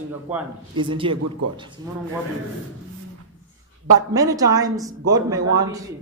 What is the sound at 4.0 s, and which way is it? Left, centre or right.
A man's voice, centre.